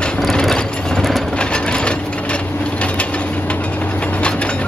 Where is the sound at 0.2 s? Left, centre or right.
Centre.